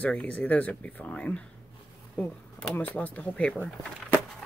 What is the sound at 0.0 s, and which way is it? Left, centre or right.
Speech, left.